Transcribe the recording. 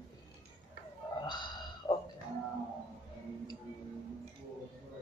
Okay.